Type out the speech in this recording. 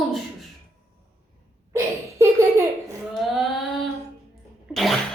Konuşur. Vaa.